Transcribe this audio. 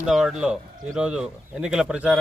వార్డులో ఈరోజు ఎన్నికల ప్రచారం.